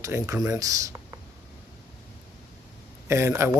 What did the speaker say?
Increments. And I